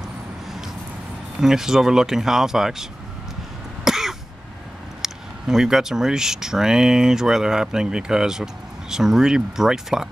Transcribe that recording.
And this is overlooking Halifax. And we've got some really strange weather happening because of some really bright